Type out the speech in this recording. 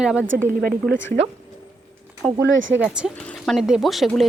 আবার যে ডেলিভারিগুলো ছিল ওগুলো এসে গেছে, মানে দেবো সেগুলো।